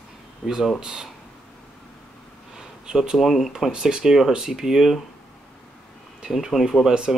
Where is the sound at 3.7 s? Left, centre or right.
Right.